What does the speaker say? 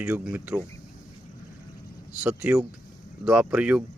યુગ મિત્રો, સતયુગ, દ્વાપર યુગ.